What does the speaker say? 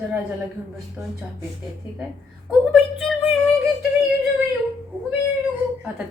राजाला घेऊन बसतो आणि चहा पिते. ठीक आहे. कुकू बाई, चल बाई, मी घेते बाई, बाई, कुकू बाई, कुकू. आता.